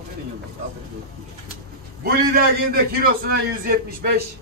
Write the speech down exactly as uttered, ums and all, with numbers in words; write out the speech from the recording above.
Bu lidagin de kilosuna yüz yetmiş beş.